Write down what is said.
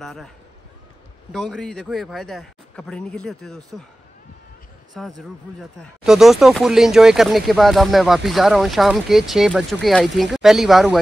आ रहा है। डोंगरी देखो ये फायदा है, कपड़े नहीं गिले होते दोस्तों, सांस जरूर फूल जाता है। तो दोस्तों फुल एंजॉय करने के बाद अब मैं वापस जा रहा हूँ। शाम के 6 बज चुके I think. पहली बार हुआ।